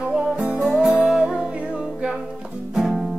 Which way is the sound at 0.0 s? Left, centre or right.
Centre.